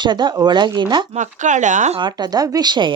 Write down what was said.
ವರ್ಷದ ಒಳಗಿನ ಮಕ್ಕಳ ಆಟದ ವಿಷಯ.